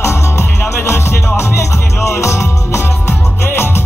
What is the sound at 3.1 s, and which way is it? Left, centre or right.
Music, left.